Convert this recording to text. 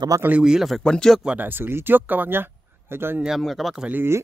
Các bác lưu ý là phải quấn trước và để xử lý trước các bác nhé. Thế cho anh em các bác phải lưu ý.